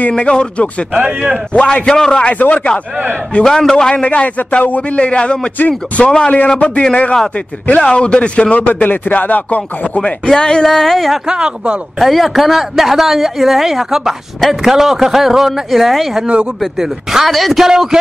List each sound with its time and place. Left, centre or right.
0.1 s speech: centre
0.9 s speech: right
1.5 s speech: centre
3.4 s speech: centre
3.9 s speech: left
10.2 s speech: centre
11.2 s a man's voice: centre
12.0 s a woman's voice: centre